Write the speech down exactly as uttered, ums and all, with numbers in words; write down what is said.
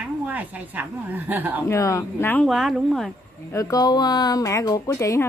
Nắng quá say sẩm rồi. Ờ, nắng quá đúng rồi. Rồi cô mẹ ruột của chị ha.